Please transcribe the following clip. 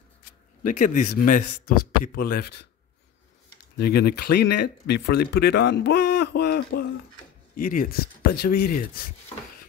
Look at this mess those people left. They're gonna clean it before they put it on. Wah, wah, wah. Idiots. Bunch of idiots.